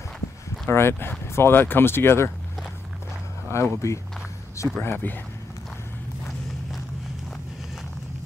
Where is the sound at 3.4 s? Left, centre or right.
Left.